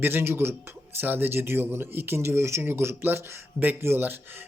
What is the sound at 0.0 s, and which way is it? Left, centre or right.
Speech, right.